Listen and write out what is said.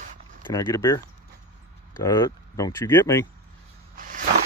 Can I get a beer? Don't you get me.